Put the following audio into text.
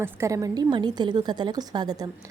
నమస్కారం అండి. మణి తెలుగు కథలకు స్వాగతం.